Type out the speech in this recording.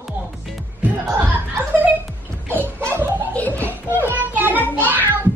Get it down.